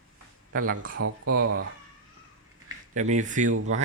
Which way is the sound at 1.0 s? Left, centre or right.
Right.